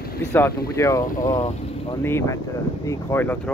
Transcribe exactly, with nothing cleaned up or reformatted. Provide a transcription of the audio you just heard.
Visszaálltunk ugye a, a, a német éghajlatra.